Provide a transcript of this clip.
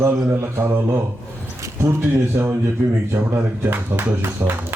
14 నెలల కాలంలో పూర్తి చేశామని చెప్పి మీకు చెప్పడానికి చాలా సంతోషిస్తా ఉన్నాం.